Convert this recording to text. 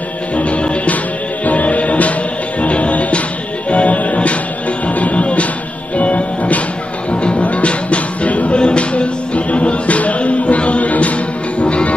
Siempre mi destino será igual.